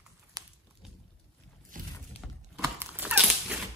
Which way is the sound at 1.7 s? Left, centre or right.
Right.